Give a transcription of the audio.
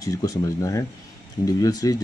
चीज़ को समझना है। Individual series.